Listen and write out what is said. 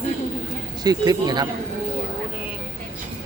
ชื่อคลิปไงครับ แดง